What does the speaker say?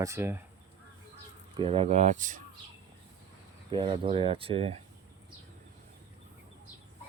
আছে পেয়ারা গাছ, পেয়ারা ধরে আছে।